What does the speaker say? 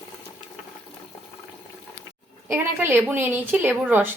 এখানে একটা লেবু নিয়ে নিয়েছি, লেবুর রস।